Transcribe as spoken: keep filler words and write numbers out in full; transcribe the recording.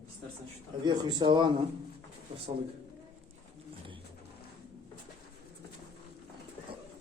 İstersen şu tarafa. Ev Xüsavana. Salık.